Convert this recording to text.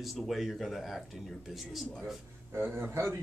Is the way you're going to act in your business life. And how do